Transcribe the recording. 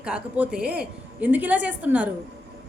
కాకపోతే ఎందుకు ఇలా చేస్తున్నారు?